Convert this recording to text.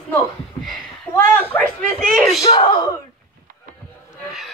No. Why on Christmas Eve, dude?